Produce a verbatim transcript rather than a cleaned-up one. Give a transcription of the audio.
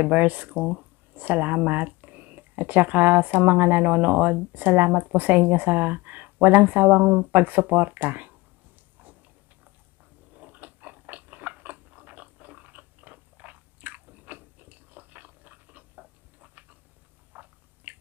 Subscribers ko. Salamat. At saka sa mga nanonood, salamat po sa inyo sa walang sawang pagsuporta.